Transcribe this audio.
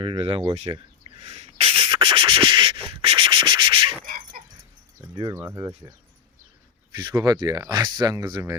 Bilmeden koşacak. Ben diyorum arkadaş ya. Psikopat ya. Aslan kızım benim.